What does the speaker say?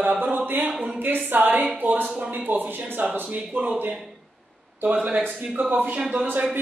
बराबर होते हैं, उनके सारे कॉरेस्पॉन्डिंग कोएफिशिएंट्स आपस में इक्वल होते हैं। तो मतलब x cube का कोएफिशिएंट दोनों साइड पे।